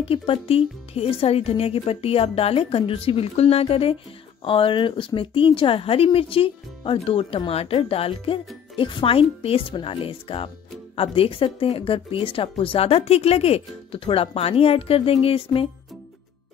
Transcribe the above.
की पत्ती, ढेर सारी धनिया की पत्ती आप डालें, कंजूसी बिल्कुल ना करें। और उसमें 3-4 हरी मिर्ची और 2 टमाटर डालकर एक फाइन पेस्ट बना लें इसका। आप देख सकते हैं, अगर पेस्ट आपको ज़्यादा थिक लगे तो थोड़ा पानी ऐड कर देंगे इसमें।